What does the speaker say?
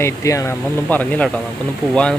ആണ്. അമ്മൊന്നും പറഞ്ഞില്ല കേട്ടോ, നമുക്കൊന്ന് പോവാന്ന്.